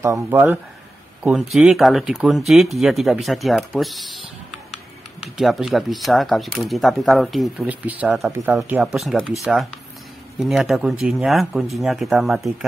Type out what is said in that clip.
Tombol kunci, kalau dikunci dia tidak bisa dihapus. Dihapus nggak bisa, nggak bisa kunci. Tapi kalau ditulis bisa, tapi kalau dihapus nggak bisa. Ini ada kuncinya, kuncinya kita matikan.